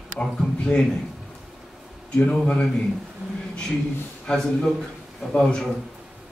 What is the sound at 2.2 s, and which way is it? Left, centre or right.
Speech, left.